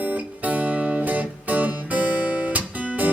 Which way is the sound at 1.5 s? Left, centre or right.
Right.